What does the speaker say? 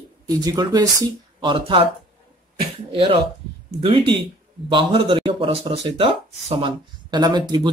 is equal to AC, ଅର୍ଥାତ୍ ଏର ଦୁଇଟି ବାହୁର ଦୈର୍ଘ୍ୟ ପରସ୍ପର ସହିତ ସମାନ। ତାହେଲେ ଆମେ ତ୍ରିଭୁଜ।